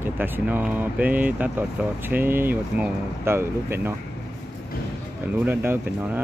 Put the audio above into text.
Ces tam sim no peb tab tom tso tsheb yuav mus tawm lub pem no, lub dawb dawb pem no na.